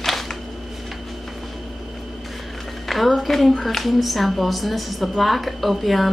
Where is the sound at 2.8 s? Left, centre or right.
Centre.